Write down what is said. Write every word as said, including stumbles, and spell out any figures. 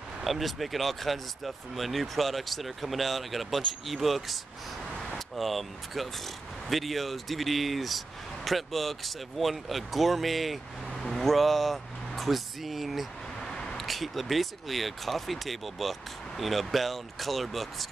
I'm just making all kinds of stuff for my new products that are coming out. I got a bunch of ebooks, um, videos, D V Ds, print books. I have one, a gourmet raw cuisine, basically a coffee table book, you know, bound color book. It's